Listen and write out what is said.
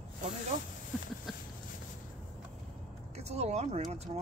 Funny though. Gets a little ornery once in a while.